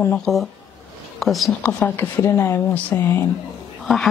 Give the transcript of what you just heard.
Noqdo qofaa ka filinaya muusan ahayn.